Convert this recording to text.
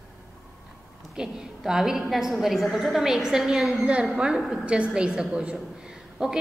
Okay, તો આવી રીતના શું કરી શકો છો તમે? એક્સેલની અંદર પણ પિક્ચર્સ લઈ શકો છો. ઓકે.